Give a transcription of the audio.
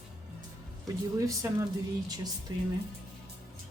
Поділився на дві частини.